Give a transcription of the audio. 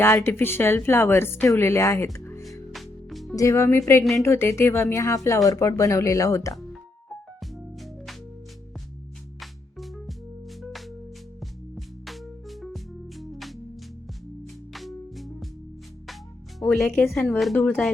Artificial flowers ठेवलेले आहेत. जेव्हा मी प्रेग्नेंट होते तेव्हा मी हा फ्लावर पॉट बनवलेला होता. ओल्या केसांवर धूळ जायला.